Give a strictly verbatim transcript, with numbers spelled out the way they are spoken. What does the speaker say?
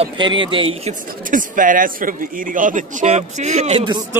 A penny a day, you can stop this fat ass from eating all the chips in the store.